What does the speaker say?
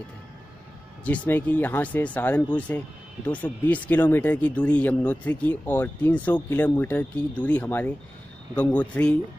जिसमें कि यहाँ से सहारनपुर से 220 किलोमीटर की दूरी यमुनोत्री की और 300 किलोमीटर की दूरी हमारे गंगोत्री।